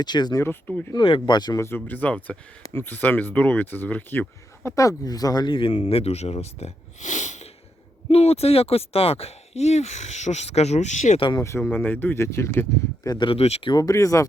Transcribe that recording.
Величезні ростуть. Ну, як бачимо, обрізав це. Ну, це самі здорові, це з верхів. А так взагалі він не дуже росте. Ну, це якось так. І що ж скажу, ще там ось у мене йдуть, я тільки 5 рядочків обрізав.